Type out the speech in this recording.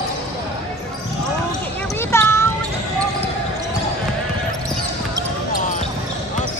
Oh, get your rebound!